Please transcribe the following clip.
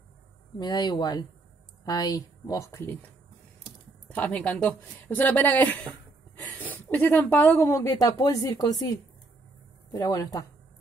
Me da igual. Ahí, oh, qué lindo. Ah, me encantó. Es una pena que este estampado como que tapó el circosil. Pero bueno, está.